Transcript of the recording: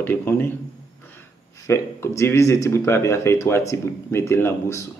Te konnen? Fè, divize ti bout papye a fè 3 ti bout, mete l nan bous ou.